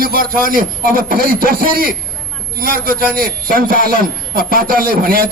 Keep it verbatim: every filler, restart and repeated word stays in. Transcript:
पर्छ भने अब फेरि जसरी तिमीहरूको चाहिँ सञ्चालन पात्रले भने।